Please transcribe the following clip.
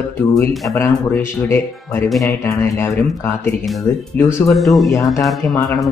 2-ൽ Abram ഖുറേഷിയുടെ വരവിനായിട്ടാണ് എല്ലാവരും കാത്തിരിക്കുന്നത്. Lucifer 2 യാഥാർത്ഥ്യമാകണമെന്ന്.